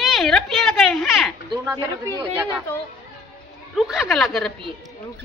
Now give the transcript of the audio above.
नहीं, रुपये लगाए हैं। दूना दर्द नहीं हो जाएगा। तो रुखा का लगा रुपये।